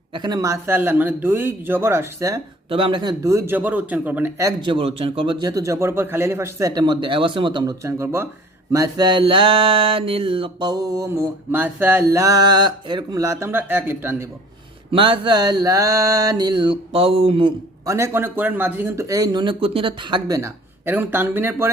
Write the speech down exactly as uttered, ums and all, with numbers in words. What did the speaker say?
এখানে মাসালান মানে দুই জবর আসছে, তবে আমরা এখানে দুই জবর উচ্চারণ করবো না, এক জবর উচ্চারণ করবো। যেহেতু জবর পর খালি আলিফ আসছে, এটার মধ্যে আওয়াজের মতো আমরা উচ্চারণ করবো। মাসালানিল কওমু, মাসালা, এরকম লাতে আমরা এক লিপ টান দিব। মাসালানিল কওমু। অনেক অনেক কোরআন মাঝে কিন্তু এই নুনে কুতনিটা থাকবে না, এরকম তানবিনের পরে।